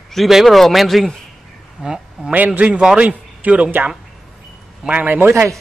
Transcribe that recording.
J7 Pro men ring, men ring vỏ ring chưa đụng chạm, màn này mới thay.